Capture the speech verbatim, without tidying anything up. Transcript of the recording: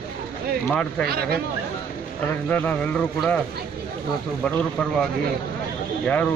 ಮಾಡ್ತಾ ಇದ್ದಾರೆ. ಅದರಿಂದ ನಾವೆಲ್ಲರೂ ಕೂಡ ಇವತ್ತು ಬಡವರ ಪರವಾಗಿ ಯಾರು.